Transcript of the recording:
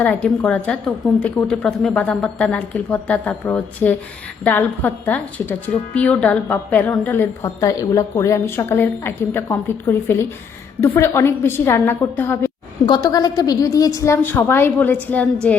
Item করা যায়। তো ঘুম থেকে উঠে প্রথমে বাদাম ভর্তা, নারকেল ভর্তা, তারপর হচ্ছে ডাল ভর্তা, সেটা ছিল পিও ডাল বা পেরন ডালের ভর্তা, এগুলো করে আমি সকালের আইটেমটা কমপ্লিট করে ফেলি। দুপুরে অনেক বেশি রান্না করতে হবে। গতকাল একটা ভিডিও দিয়েছিলাম, সবাই বলেছিলেন যে